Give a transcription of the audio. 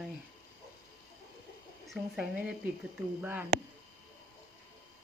สงสัยไม่ได้ปิดประตูบ้าน